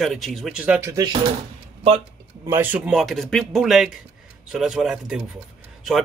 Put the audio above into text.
Cheddar cheese, which is not traditional, but my supermarket is bootleg, so that's what I have to deal with. So I